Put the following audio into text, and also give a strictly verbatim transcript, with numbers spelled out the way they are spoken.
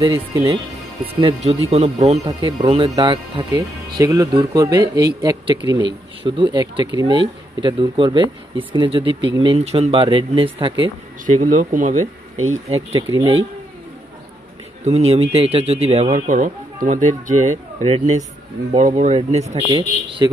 স্কিনে স্কিনের যদি কোনো ব্রণ থাকে, ব্রণের দাগ থাকে, সেগুলো দূর করবে এই একটা ক্রিমেই, শুধু একটা ক্রিমেই এটা দূর করবে। স্কিনে যদি পিগমেন্টেশন বা রেডনেস থাকে সেগুলো কমাবে এই একটা ক্রিমেই। তুমি নিয়মিত এটা যদি ব্যবহার করো, তোমাদের যে রেডনেস, বড় বড় রেডনেস থাকে সেগুলো।